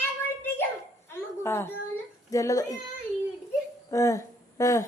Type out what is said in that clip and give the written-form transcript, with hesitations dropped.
ആ.